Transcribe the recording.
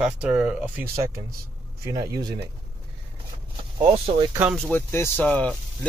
After a few seconds if you're not using it. Also, it comes with this.